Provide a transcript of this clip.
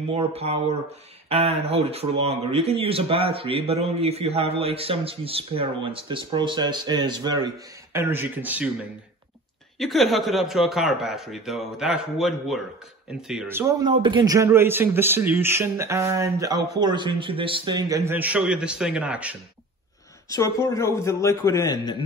More power and hold it for longer. You can use a battery, but only if you have like 17 spare ones. This process is very energy consuming. You could hook it up to a car battery though. That would work in theory. So I'll now begin generating the solution and I'll pour it into this thing and then show you this thing in action. So I poured over the liquid in.